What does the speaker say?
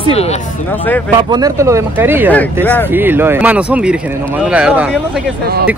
Sirve? No sé, para ponértelo de mascarilla. Claro. Sí, lo es. Mano, son vírgenes nomás, la verdad. No, yo no sé qué es eso.